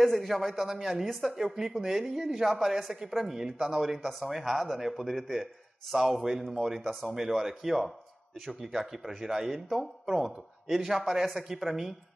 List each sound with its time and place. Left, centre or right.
0.0 s a man's voice: centre
1.0 s a man's voice: centre
1.3 s speech: centre
4.5 s a man's voice: centre